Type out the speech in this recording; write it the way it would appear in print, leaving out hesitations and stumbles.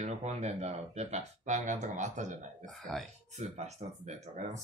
喜んでんだろうって、やっぱ漫画とかもあったじゃないですか。はい。スーパー一つでとか。でも。